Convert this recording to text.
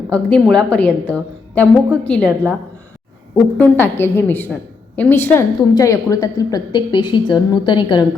अगदी मुळापर्यंत त्या मूक किलरला उपटून टाकेल हे मिश्रण. हे मिश्रण तुमच्या यकृतातील प्रत्येक पेशीचं नूतनीकरण.